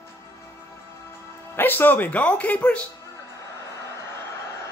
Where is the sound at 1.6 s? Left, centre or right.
Left.